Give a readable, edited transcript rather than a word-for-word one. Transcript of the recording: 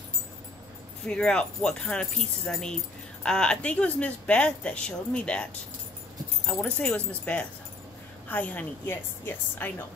Figure out what kind of pieces I need. I think it was Miss Beth that showed me that. I want to say it was Miss Beth. Hi, honey. Yes, yes, I know.